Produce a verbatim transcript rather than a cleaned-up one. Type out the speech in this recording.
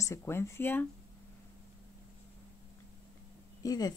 Secuencia y